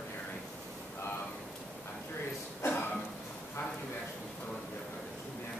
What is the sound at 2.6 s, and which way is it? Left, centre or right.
Cough, left.